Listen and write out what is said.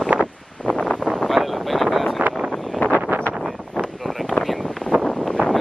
Vale la pena cada centavo venir aquí, así que lo recomiendo.